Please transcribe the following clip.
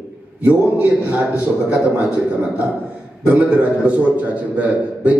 የወንጌል ተሐድሶ በከተማችን ከመጣ፣ በምድራችን፣ በሰዎቻችን።